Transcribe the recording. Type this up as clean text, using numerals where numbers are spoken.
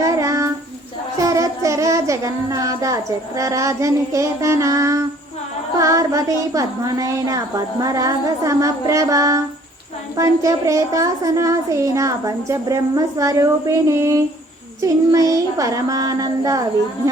శరచ్చర Jagannath చక్రరాజనికేతన Parvati పద్మనయన పద్మరాగ సమప్రభ పంచప్రేతాసనాసీన పంచబ్రహ్మస్వరూపిణి Chinmayi Paramananda.